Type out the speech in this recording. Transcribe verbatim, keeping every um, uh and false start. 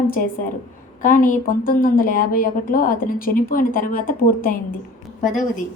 చేశారు, కానీ పంతొమ్మిది వందల యాభై ఒకటిలో అతను చనిపోయిన తర్వాత పూర్తయింది. పదవది.